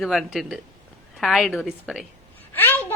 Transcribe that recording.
പറഞ്ഞിട്ടുണ്ട്. Hi Dorries പറയും.